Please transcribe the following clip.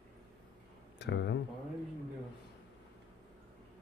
Tá vendo? Paz de Deus.